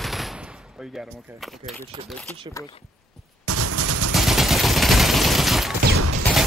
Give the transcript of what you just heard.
Oh, you got him. Okay. Okay, good shit, boys. Good shit, boys.